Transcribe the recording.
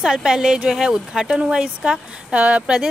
साल पहले जो है उद्घाटन हुआ इसका। प्रदेश।